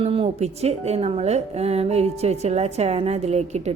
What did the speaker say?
ഒന്ന് മൂപ്പിച്ച് നമ്മൾ വേവിച്ച് വെച്ചുള്ള ചേന ഇതിലേക്ക് ഇട്ടിട്ട്.